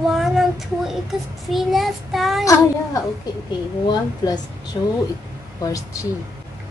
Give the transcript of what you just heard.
1 and 2 equals 3 last time. Ah, yeah. Okay. 1 plus 2 equals 3.